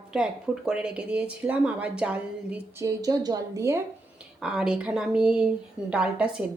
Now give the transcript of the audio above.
এক ফুট করে রেখে দিয়েছিলাম, আবার জাল দিচ্ছি এই যে জল দিয়ে। আর এখানে আমি ডালটা সেদ্ধ।